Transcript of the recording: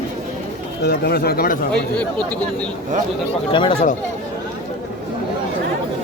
Camera সরাও, camera সরাও, camera সরাও।